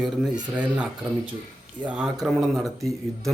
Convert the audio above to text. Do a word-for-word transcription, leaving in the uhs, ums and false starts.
ചേർന്ന് ഇസ്രായേലിനെ ആക്രമിച്ചു. ഈ ആക്രമണം നടത്തി യുദ്ധം.